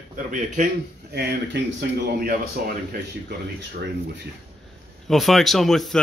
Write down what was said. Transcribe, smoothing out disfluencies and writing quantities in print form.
That'll be a king and a king single on the other side in case you've got an extra in with you. Well, folks, I'm with